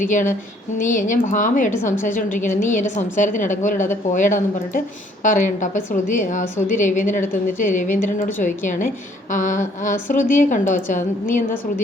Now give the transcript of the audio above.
ഇരിക്കുകയാണ്. നീ, ഞാൻ ഭാമയായിട്ട് സംസാരിച്ചുകൊണ്ടിരിക്കുകയാണ്, നീ എന്റെ സംസാരത്തിന് ഇടങ്കോലിടാതെ പോയടാന്ന് പറഞ്ഞിട്ട് പറയണ്ട. അപ്പോൾ ശ്രുതി രവീന്ദ്രന്റെ അടുത്ത് നിന്നിട്ട് രവീന്ദ്രനോട് ചോദിക്കുകയാണ്, ശ്രുതിയെ കണ്ടോ അച്ഛാ? നീ എന്താ ശ്രുതി?